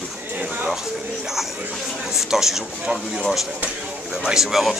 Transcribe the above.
Ingebracht. En ja, dat wordt fantastisch opgepakt door die gasten. Ik ben meestal wel wat.